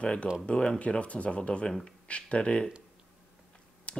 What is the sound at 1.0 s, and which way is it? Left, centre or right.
Speech, left.